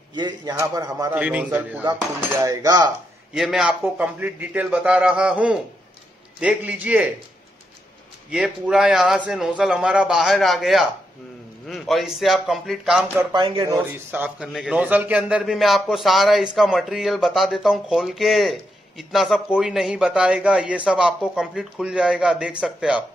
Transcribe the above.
ये यहाँ पर हमारा नोजल पूरा खुल जाएगा। ये मैं आपको कंप्लीट डिटेल बता रहा हूं, देख लीजिए। ये पूरा यहाँ से नोजल हमारा बाहर आ गया और इससे आप कंप्लीट काम कर पाएंगे। और साफ करने के नोजल के अंदर भी मैं आपको सारा इसका मटेरियल बता देता हूं खोल के, इतना सब कोई नहीं बताएगा, ये सब आपको कंप्लीट खुल जाएगा, देख सकते हैं आप।